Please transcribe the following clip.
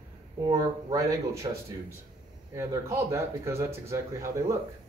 Or right angle chest tubes. And they're called that because that's exactly how they look.